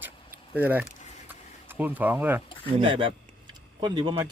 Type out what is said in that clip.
เป็นจั่งใด คูณสองเลย นี่ ได้แบบ คนที่บ่มัก